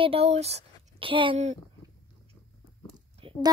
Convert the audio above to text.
Potatoes can.